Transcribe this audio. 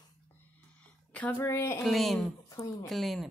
Cover it and clean it. Clean.